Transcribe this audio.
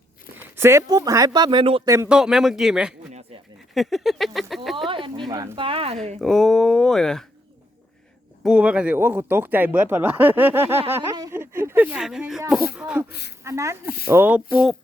เสปุ๊บหายปั๊บเมนูเต็มโต๊ะแม่เมื่อกี้ไหม อู้แนวแสบนี่ โอ้ยอันนี้ลุงป้าเลย โอ้ยนะปูมันก็สิโอ้กูตกใจเบิดพันวะ ขยะไว้ให้ย่าแล้วก็อันนั้น โอ้ปู